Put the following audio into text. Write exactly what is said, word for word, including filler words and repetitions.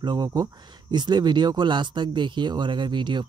लोगों को, इसलिए वीडियो को लास्ट तक देखिए। और अगर वीडियो।